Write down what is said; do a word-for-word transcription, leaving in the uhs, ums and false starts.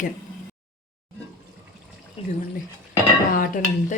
ఇదిగోండి, వాటర్ అంతా.